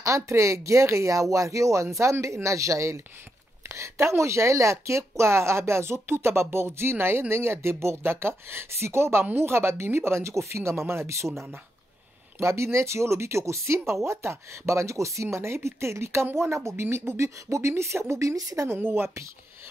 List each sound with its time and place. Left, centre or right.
0.0 s speech: right
18.3 s speech: right
18.7 s speech: right